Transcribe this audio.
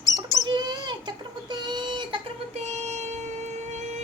ചക്കരമുത്തേ, ചക്കരമുത്തേ.